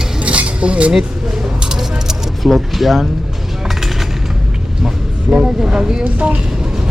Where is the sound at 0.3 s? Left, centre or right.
Right.